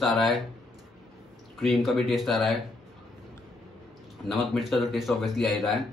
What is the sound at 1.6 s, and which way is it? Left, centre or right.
Speech, centre.